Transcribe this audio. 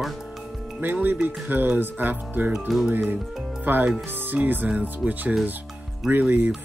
Mainly because after doing 5 seasons, which is really